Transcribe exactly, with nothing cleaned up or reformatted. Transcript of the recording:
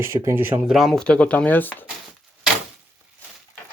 dwieście pięćdziesiąt gramów tego tam jest.